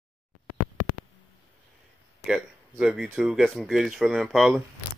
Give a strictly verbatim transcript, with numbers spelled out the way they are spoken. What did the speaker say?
Got what's up, YouTube? Got some goodies for the Impala.